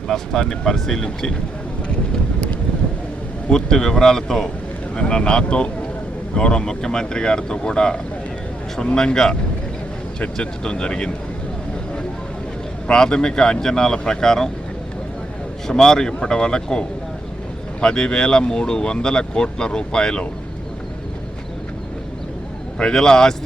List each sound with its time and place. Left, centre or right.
0.1 s speech: centre
3.5 s speech: centre
4.9 s speech: left
12.9 s speech: centre
15.6 s speech: centre
22.8 s speech: centre